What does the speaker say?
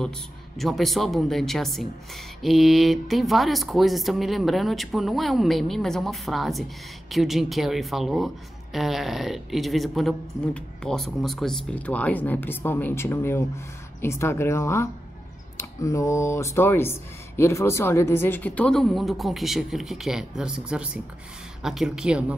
Outros. De uma pessoa abundante é assim. E tem várias coisas, estão me lembrando, tipo, não é um meme, mas é uma frase que o Jim Carrey falou. E de vez em quando eu muito posto algumas coisas espirituais, né? Principalmente no meu Instagram lá, no Stories. E ele falou assim: olha, eu desejo que todo mundo conquiste aquilo que quer, 0505, aquilo que ama.